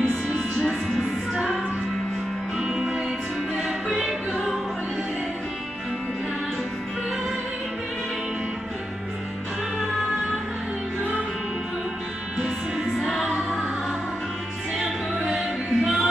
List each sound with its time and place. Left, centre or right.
0.0 s music: centre
0.6 s music: centre
2.6 s music: centre
12.4 s music: centre
12.9 s music: centre
15.2 s music: centre